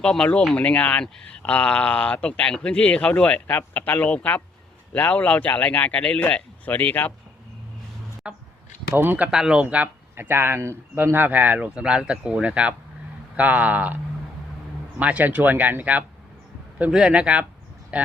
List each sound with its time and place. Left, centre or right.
0.0 s speech: centre
8.2 s a man's voice: centre
9.0 s speech: right
9.3 s a man's voice: centre
10.2 s a man's voice: right; by 18.1 s centre